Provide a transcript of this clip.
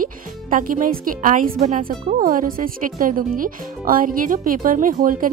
ताकि मैं इसकी आईज बना सकूँ और उसे स्टिक कर दूँगी। और ये जो पेपर में होल।